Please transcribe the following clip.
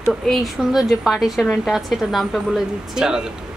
তো এই সুন্দর যে পার্টি শেরওয়ানিটা আছে, এটা দামটা বলে দিচ্ছি। 4000 টাকা।